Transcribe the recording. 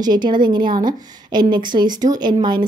ചെയ്യണത് എങ്ങനെയാണ്? N x raise to n minus.